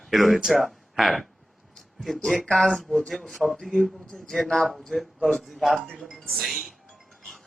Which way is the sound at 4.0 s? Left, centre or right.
Centre.